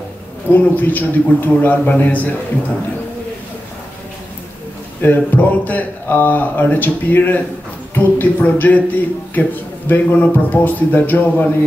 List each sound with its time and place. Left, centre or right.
0.5 s a man's voice: left
5.0 s a man's voice: left